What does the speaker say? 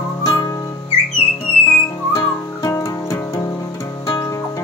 (no speech)